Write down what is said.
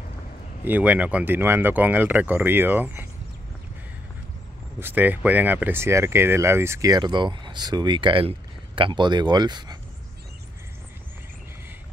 Y bueno, continuando con el recorrido, ustedes pueden apreciar que del lado izquierdo se ubica el campo de golf.